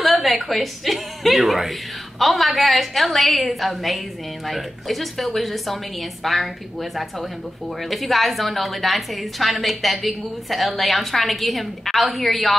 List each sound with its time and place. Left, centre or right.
0.0 s a woman's voice: centre